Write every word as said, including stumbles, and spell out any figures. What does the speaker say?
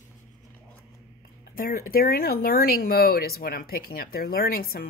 They're, they're in a learning mode is what I'm picking up. They're learning some